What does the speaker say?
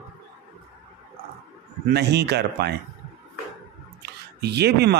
नहीं कर पाएँ। ये भी।